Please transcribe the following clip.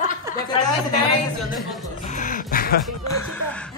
De Frankenstein. Sesión de fotos.